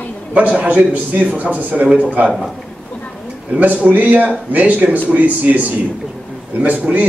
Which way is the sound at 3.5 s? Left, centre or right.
Right.